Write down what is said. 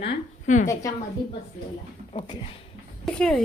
ना, त्याच्यामध्ये बसलेला. ओके, ठीक है.